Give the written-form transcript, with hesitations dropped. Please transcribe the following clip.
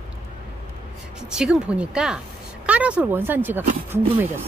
지금 보니까 까라솔 원산지가 궁금해졌어요.